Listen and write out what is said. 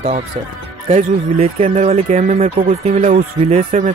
हूँ आपसे। गाइस उस विलेज के अंदर वाले कैंप में मेरे को कुछ नहीं मिला, उस विलेज से मैं।